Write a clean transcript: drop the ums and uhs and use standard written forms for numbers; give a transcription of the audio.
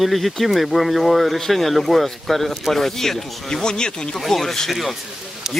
Нелегитимный, будем его решение любое оспаривать в суде. Нету, его нету никакого решения.